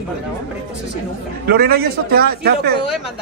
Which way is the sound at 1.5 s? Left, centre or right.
Right.